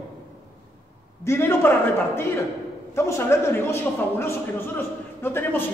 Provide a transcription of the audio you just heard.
Dinero para repartir. Estamos hablando de negocios fabulosos que nosotros no tenemos.